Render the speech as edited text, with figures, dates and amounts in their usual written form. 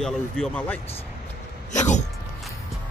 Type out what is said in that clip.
Y'all a review of my lights. Lego.